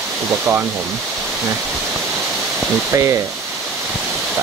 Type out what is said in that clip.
อุปกรณ์ผมนะ มีเป้